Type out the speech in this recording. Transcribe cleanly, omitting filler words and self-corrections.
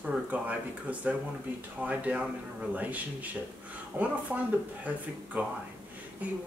For a guy because they want to be tied down in a relationship. I want to find the perfect guy. He